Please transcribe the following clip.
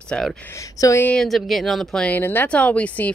So he ends up getting on the plane, and that's all we see.